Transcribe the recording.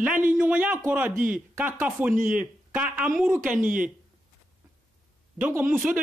Lani ɲɔgɔnya kɔrɔ di ka kafo n'i ye, ka amuru kɛ n'i ye. Donc muso dɔ.